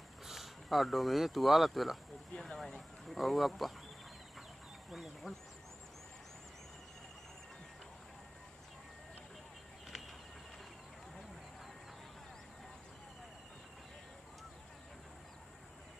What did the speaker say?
අඩෝ මේ තුවාලත් වෙලා. ඔව් අප්පා.